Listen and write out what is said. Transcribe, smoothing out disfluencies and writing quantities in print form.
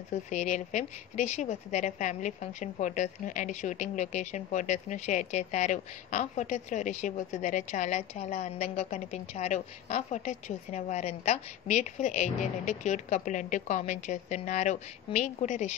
Serial fame Rishi Vasudhara family function ఫొటోస్ను and shooting location ఫొటోస్ను share చేశారు. ఆ ఫొటోస్లో రిషి వసుధర చాలా చాలా అందంగా కనిపించారు. ఆ ఫొటోస్ చూసిన వారంతా beautiful angel and cute couple అంటూ కామెంట్ చేస్తున్నారు. మీకు కూడా రిషి